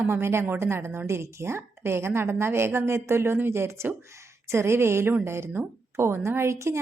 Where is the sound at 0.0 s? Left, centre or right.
Right.